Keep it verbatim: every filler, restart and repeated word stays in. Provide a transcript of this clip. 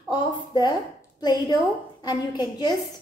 of the Play-Doh, and you can just